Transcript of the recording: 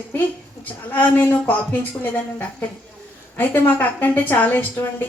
చెప్పి చాలా నేను కోపగించుకునేదాన్ని అండి అక్కని. అయితే మాకు అక్క అంటే చాలా ఇష్టం అండి.